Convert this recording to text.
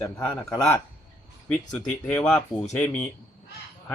จันทานาคราช วิสุทธิเทวา pūjemi.